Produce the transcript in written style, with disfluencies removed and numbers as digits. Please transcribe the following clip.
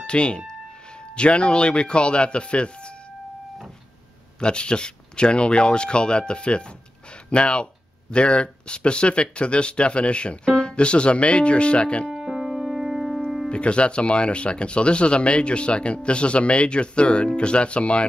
13. Generally, we call that the fifth. That's just, generally, we always call that the fifth. Now, they're specific to this definition. This is a major second, because that's a minor second. So this is a major second. This is a major third, because that's a minor.